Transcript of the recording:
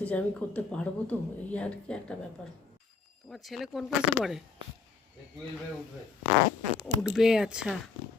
যে আমি করতে পারবো তো, এই আর কি একটা ব্যাপার। তোমার ছেলে কোন ক্লাসে পড়ে? উঠবে, আচ্ছা।